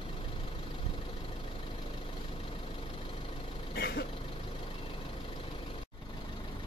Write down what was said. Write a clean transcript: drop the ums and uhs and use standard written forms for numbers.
(no speech)